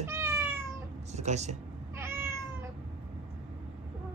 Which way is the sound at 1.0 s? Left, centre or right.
Right.